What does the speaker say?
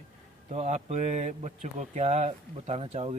तो आप बच्चों को क्या बताना चाहोगे?